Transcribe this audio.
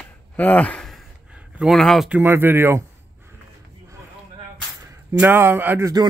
Go in the house, do my video. No, I'm just doing.